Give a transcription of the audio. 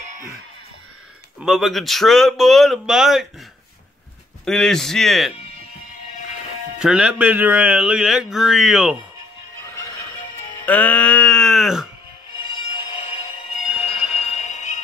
Motherfucking truck, boy, the bike. Look at this shit. Turn that bitch around. Look at that grill.